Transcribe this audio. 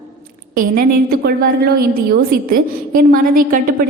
என்ன நினைத்துக் கொள்வார்களோ என்று யோசித்து என் மனதை கட்டுப்படுத்தி.